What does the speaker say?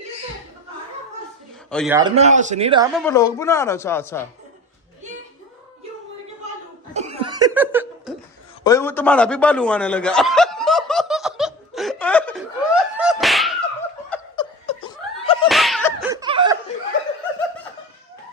और यार, मैं हंस नहीं रहा, मैं व्लॉग बना रहा हूँ साथ साथ। ओए, वो तुम्हारा भी भालू आने लगा।